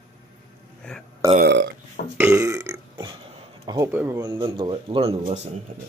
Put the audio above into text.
I hope everyone learned the lesson.